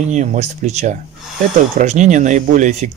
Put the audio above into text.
Мышц плеча. Это упражнение наиболее эффективно.